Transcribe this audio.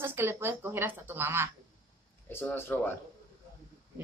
Que le puedes coger hasta tu mamá. Eso no es robar.